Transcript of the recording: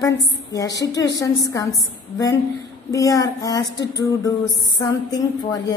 A situation comes when we are asked to do something for a